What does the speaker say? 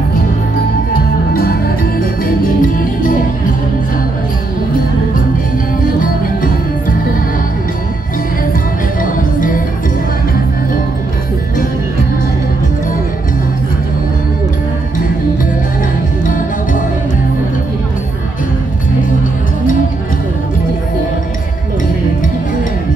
สัมมาสัมพุทธเจ้า การดำรงชีวิต เป็นการอนุรักษ์ประเพณีวัฒนธรรม ขนบธรรมเนียมบ่งบอกถึงการศึกษาของพระพุทธศาสนา ที่ปฏิบัติสืบทอดกันมาตั้งแต่บรรพบุรุษของชาวจังหวัดอุบลราชธานี ในอดีต ในการสละจิตอาสาใช้ความประณีตบรรจงวิจิตรศิลป์ลงในขี้ผึ้ง